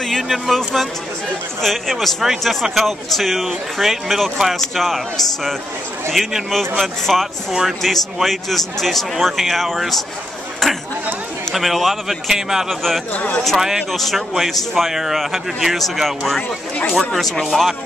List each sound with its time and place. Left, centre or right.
0.0 s speech: centre
13.1 s speech: left
13.6 s speech: centre
16.4 s speech: centre
17.1 s speech: centre